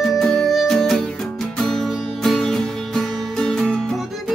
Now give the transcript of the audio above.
(no speech)